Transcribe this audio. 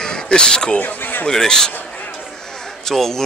This is cool. Look at this. It's all